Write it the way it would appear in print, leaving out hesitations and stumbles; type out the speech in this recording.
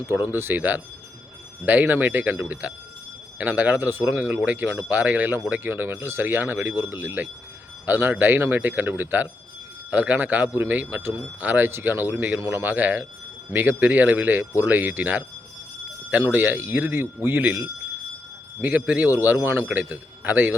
தொடர்ந்து செய்தார். டைனமைட்டை கண்டுபிடித்தார். ஏன்னா அந்த காலத்தில் சுரங்கங்கள் உடைக்க வேண்டும், பாறைகளை எல்லாம் உடைக்க வேண்டும் என்றால் சரியான வெடிபொருந்தல் இல்லை. அதனால் டைனமைட்டை கண்டுபிடித்தார். அதற்கான காப்புரிமை மற்றும் ஆராய்ச்சிக்கான உரிமைகள் மூலமாக மிகப்பெரிய அளவிலே பொருளை ஈட்டினார். தன்னுடைய இறுதி உயிலில் மிகப்பெரிய ஒரு வருமானம் கிடைத்தது. அதை